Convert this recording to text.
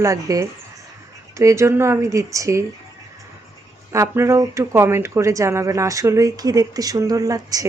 লাগবে, তো এজন্য আমি দিচ্ছি। আপনারাও একটু কমেন্ট করে জানাবেন আসলেই কি দেখতে সুন্দর লাগছে।